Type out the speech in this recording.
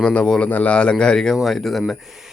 എന്ന പോലെ നല്ല ആലങ്കാരികമായിട്ട് തന്നെ.